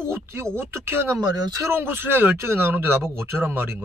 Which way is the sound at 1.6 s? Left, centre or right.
Right.